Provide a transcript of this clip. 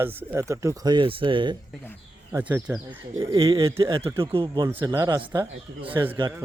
এতটুকু হয়েছে। আচ্ছা আচ্ছা, এই এতটুকু বনছে না রাস্তা শেষ ঘাট।